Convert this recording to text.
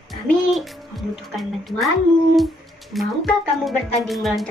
Kami membutuhkan bantuanmu. Maukah kamu bertanding meloncat?